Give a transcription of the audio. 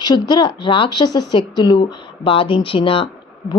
క్షుద్ర రాక్షస శక్తులు బాధించిన.